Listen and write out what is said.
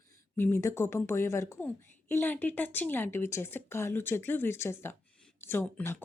మీ మీద కోపం పోయే వరకు ఇలాంటి టచింగ్ లాంటివి చేస్తే కాళ్ళు చేతులు విరిచేస్తా. సో నా.